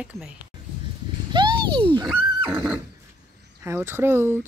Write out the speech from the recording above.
Lekker mee. Hey! Hij wordt groot.